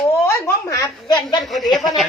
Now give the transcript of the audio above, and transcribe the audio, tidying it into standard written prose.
อ้ย งมหาแว่น แว่นเขาเดียวพะนะ